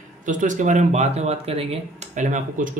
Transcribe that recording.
दोस्तों इसके बारे में बाद में बात करेंगे, पहले मैं आपको कुछ